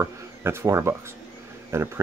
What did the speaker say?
That's 400 bucks. And it